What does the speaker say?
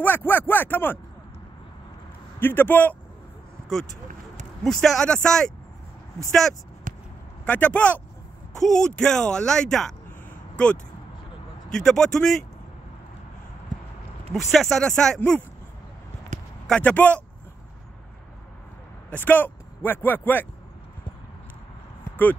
Work, work, work. Come on. Give the ball. Good. Move step other side. Move steps. Cut the ball. Good girl. I like that. Good. Give the ball to me. Move steps other side. Move. Cut the ball. Let's go. Work, work, work. Good.